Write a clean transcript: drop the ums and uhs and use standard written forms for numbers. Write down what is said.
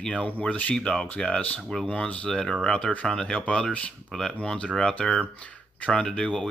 You know, we're the sheepdogs, guys. We're the ones that are out there trying to help others. We're the ones that are out there trying to do what